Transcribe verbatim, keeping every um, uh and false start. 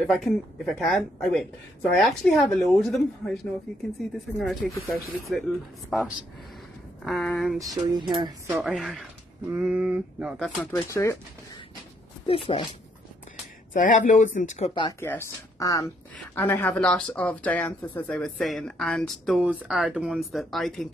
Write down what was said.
If I can, if I can, I will. So I actually have a load of them. I don't know if you can see this. I'm gonna take this out of its little spot and show you here. So I, mm, no, that's not the way to show you. This way. So I have loads of them to cut back yet. Um, and I have a lot of Dianthus, as I was saying, and those are the ones that I think